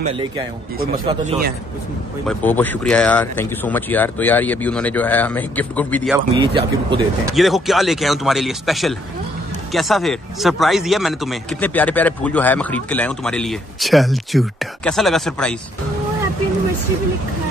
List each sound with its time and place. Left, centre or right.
0.0 s speech: centre
2.2 s a man's voice: centre
6.1 s speech: centre
7.3 s a man's voice: centre